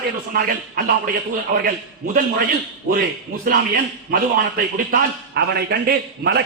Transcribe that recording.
என்று சொன்னார்கள் அல்லாஹ்வுடைய தூதர் அவர்கள். முதல் முறையில் ஒரு முஸ்லாமியன் மதுபானத்தை குடித்தால் அவனை கண்டு.